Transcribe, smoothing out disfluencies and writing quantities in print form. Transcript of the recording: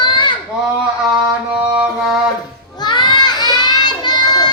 งออานองาน งออานอ